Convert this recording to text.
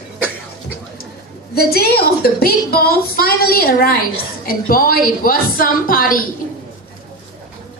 The day of the big ball finally arrives, and boy, it was some party.